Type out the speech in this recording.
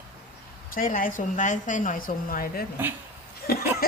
ใส่หลายสมหลายใส่หน่อยสมหน่อยเด้อนี่